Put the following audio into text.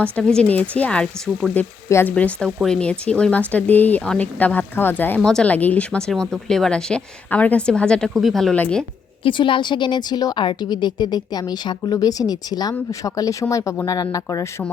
মাছটা ভেজে নিয়েছি আর কিছু উপর দিয়ে পেঁয়াজ বেরেস্তাও করে নিয়েছি। ওই মাছটা দিয়েই অনেকটা ভাত খাওয়া যায়, মজা লাগে, ইলিশ মাছের মতো ফ্লেভার আসে। আমার কাছে ভাজাটা খুবই ভালো লাগে। কিছু লাল শাক এনেছিল আর টিভি দেখতে দেখতে আমি শাকগুলো বেছে নিচ্ছিলাম। সকালে সময় পাবো না রান্না করার সময়।